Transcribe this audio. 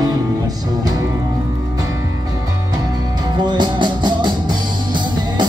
Person. For jeg har tatt.